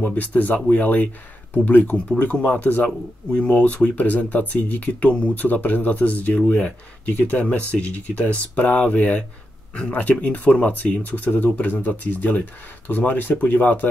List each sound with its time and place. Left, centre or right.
0.0 s speech: left